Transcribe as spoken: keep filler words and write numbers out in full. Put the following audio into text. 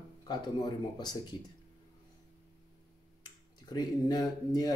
Ką tuo norima pasakyti? Tikrai ne, nėra.